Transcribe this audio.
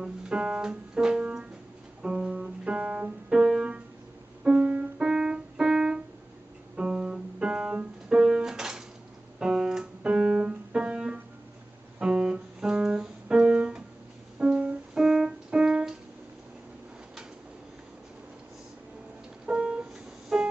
(no speech)